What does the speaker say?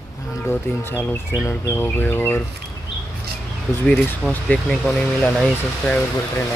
2-3 साल उस चैनल पे हो गए और कुछ भी रिस्पॉन्स देखने को नहीं मिला, ना ही सब्सक्राइबर बढ़ रहे, ना।